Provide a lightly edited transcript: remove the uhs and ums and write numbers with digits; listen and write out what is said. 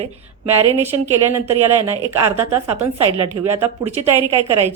Marination केल्यानंतर याला आहे ना एक अर्धा तास आपण साईडला ठेवूया. आता पुढची तयारी काय करायची?